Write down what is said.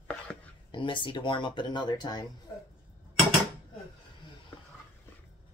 And Missy to warm up at another time.